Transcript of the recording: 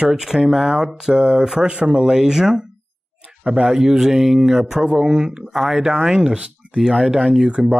Research came out first from Malaysia about using Povidone iodine, the iodine you can buy.